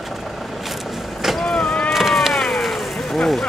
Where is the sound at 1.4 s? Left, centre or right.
Centre.